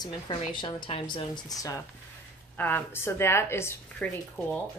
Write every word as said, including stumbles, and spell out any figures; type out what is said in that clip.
Some information on the time zones and stuff. Um, so that is pretty cool.